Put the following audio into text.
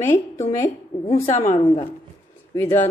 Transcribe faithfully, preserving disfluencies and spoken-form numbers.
मैं तुम्हें घूंसा मारूंगा. विधवा.